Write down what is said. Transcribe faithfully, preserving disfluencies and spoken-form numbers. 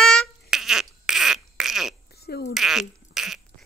ସେ ଉଠୁ।